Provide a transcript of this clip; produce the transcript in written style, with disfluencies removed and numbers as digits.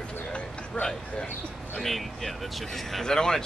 Right? Right. Yeah. I mean, yeah, that shit doesn't happen. Because I don't want to.